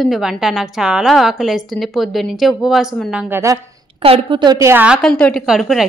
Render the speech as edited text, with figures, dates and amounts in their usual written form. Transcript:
వంట, నాకు చాలా ఆకలేస్తుంది, పొద్దున్నుంచి ఉపవాసం ఉన్నాం కదా, కడుపుతోటి ఆకలితోటి కడుపు.